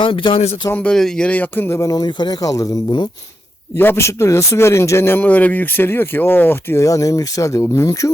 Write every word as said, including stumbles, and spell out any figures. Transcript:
Bir tanesi tam böyle yere yakındı. Ben onu yukarıya kaldırdım bunu. Yapışıp duruyor. Su verince nem öyle bir yükseliyor ki oh diyor ya, nem yükseldi. O mümkün.